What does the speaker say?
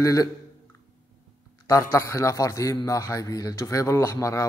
طرطق نفر ديما خاي بلال. شوف هي بالأحمر.